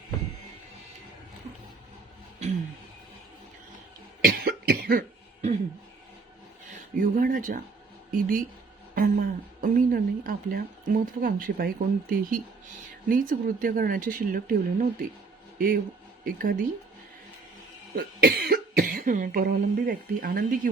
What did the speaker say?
युगांडाच्या इदी अमीनने आपल्या महत्त्वाकांक्षेपायी कोणतेही नीच कृत्य करण्याचे शिल्लक ठेवले नव्हते. एखादी परावलंबी व्यक्ती आनंदी.